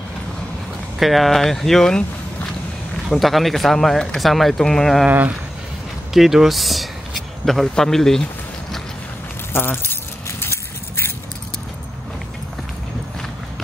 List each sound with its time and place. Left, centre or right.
0.9 s speech: centre
3.1 s speech: centre
6.1 s speech: centre
9.5 s speech: left
10.2 s a sound: left